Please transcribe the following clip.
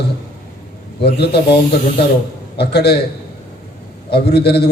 భద్రతా భావంతో ఉంటారో అక్కడే అభివృద్ధి అనేది.